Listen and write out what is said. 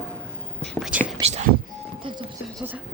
Почекай, пішла. Так, добре.